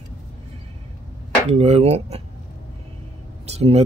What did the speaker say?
Luego se mete.